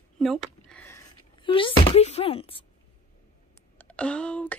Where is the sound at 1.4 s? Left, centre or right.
Centre.